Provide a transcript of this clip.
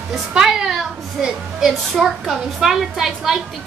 Despite its shortcomings, farmer types like the